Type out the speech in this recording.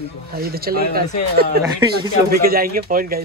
हाँ, ये तो चलेगा। बिक जाएंगे फोन।